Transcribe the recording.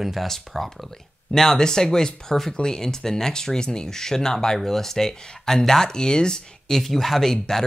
Invest properly. Now, this segues perfectly into the next reason that you should not buy real estate, and that is if you have a better